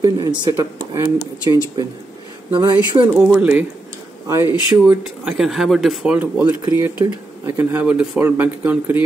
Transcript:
PIN and set up and change PIN. Now when I issue an overlay, I issue it, I can have a default wallet created, I can have a default bank account created.